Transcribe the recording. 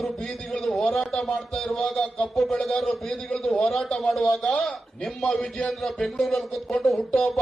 ಬೀದಿಗಿಳಿದು ಹೋರಾಟ ಮಾಡ್ತಾ ಇರುವಾಗ, ಕಬ್ಬು ಬೆಳೆಗಾರರು ಬೀದಿಗಿಳಿದು ಹೋರಾಟ ಮಾಡುವಾಗ, ನಿಮ್ಮ ವಿಜಯೇಂದ್ರ ಬೆಂಗಳೂರಲ್ಲಿ ಕುತ್ಕೊಂಡು ಹುಟ್ಟುಹಬ್ಬ.